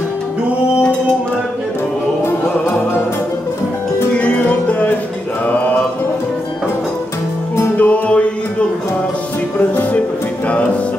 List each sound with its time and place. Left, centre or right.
4.1 s music: left
7.7 s music: left